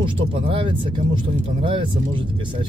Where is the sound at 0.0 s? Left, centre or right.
Right.